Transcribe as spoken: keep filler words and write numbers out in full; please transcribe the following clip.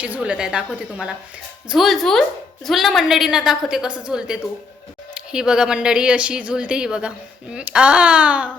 झुलत आहे, दाखवते तुम्हाला. झुल झुल झुल ना, मंडळींना दाखवते कसं झुलते तू. ही बघा मंडळी, अशी झुलते ही बघा. हम्म, आ.